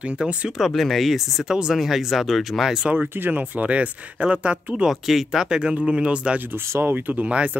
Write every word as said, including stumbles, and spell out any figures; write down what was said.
Então, se o problema é esse, você tá usando enraizador demais, sua orquídea não floresce, ela tá tudo ok, tá pegando luminosidade do sol e tudo mais, tá